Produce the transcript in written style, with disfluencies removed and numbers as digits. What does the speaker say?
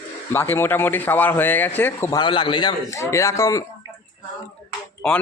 বাকি মোটামুটি সবার হয়ে গেছে, খুব ভালো লাগলো এরকম।